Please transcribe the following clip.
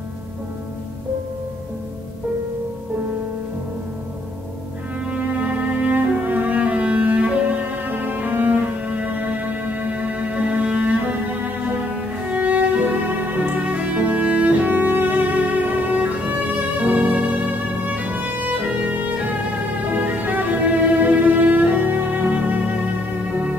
(no speech)